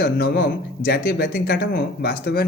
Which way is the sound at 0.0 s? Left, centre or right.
Left.